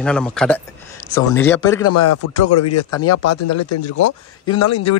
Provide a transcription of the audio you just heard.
ஏன்னா நம்ம கடை. ஸோ நிறையா பேருக்கு நம்ம ஃபுட் ட்ரக்கோட வீடியோஸ் தனியாக பார்த்துருந்தாலே தெரிஞ்சிருக்கும். இருந்தாலும் இந்த